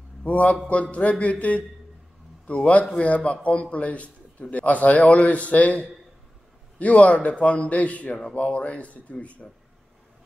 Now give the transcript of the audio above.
Who have contributed to what we have accomplished today. As I always say, you are the foundation of our institution.